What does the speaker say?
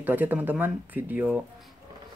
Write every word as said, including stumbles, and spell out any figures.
Itu aja teman-teman video.